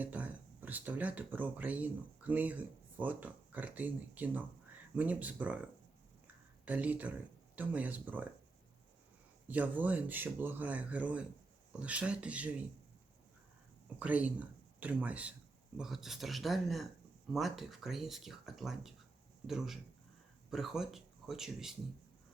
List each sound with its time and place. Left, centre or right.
0.0 s speech: centre
6.7 s speech: centre
9.5 s speech: centre
14.0 s speech: centre